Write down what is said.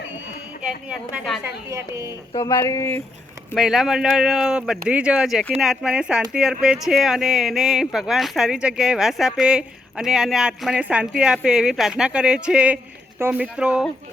એમની આત્માને શાંતિ આપે. તો મારી મહિલા મંડળ બધી જ જેકીના આત્માને શાંતિ અર્પે છે અને એને ભગવાન સારી જગ્યાએ વાસ આપે અને આના આત્માને શાંતિ આપે એવી પ્રાર્થના કરે છે. તો મિત્રો.